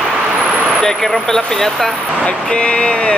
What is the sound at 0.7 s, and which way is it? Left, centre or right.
Speech, centre.